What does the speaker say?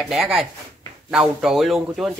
Đẻ coi. Đầu trụi luôn cô chú anh.